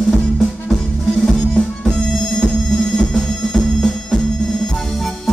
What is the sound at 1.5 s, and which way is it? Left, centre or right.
Music, centre.